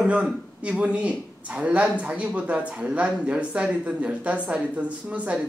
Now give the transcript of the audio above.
그러면 이분이 잘난 자기보다 잘난 10살이든 15살이든 20살이든.